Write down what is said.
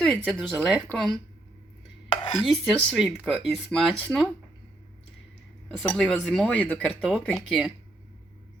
Готується дуже легко, їсться швидко і смачно, особливо зимою до картопельки.